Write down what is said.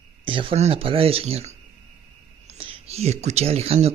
Esas fueron las palabras del Señor. Y escuché a Alejandro.